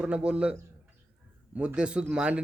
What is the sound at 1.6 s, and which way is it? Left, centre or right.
Speech, centre.